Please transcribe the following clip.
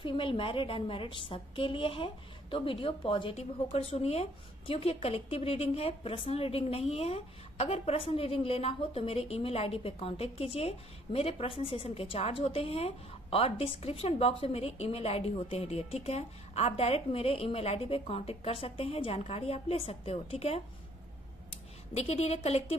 Female, married, unmarried सबके लिए है। तो वीडियो पॉजिटिव होकर सुनिए, क्योंकि कलेक्टिव रीडिंग है, पर्सनल रीडिंग नहीं है। अगर पर्सनल रीडिंग लेना हो तो मेरे ईमेल आईडी पे कांटेक्ट कीजिए। मेरे पर्सनल सेशन के चार्ज होते हैं और डिस्क्रिप्शन बॉक्स में मेरे ईमेल आईडी होते हैं डियर, ठीक है। आप डायरेक्ट मेरे ईमेल आईडी पे कांटेक्ट कर सकते हैं, जानकारी आप ले सकते हो, ठीक है। देखिए डियर, कलेक्टिव।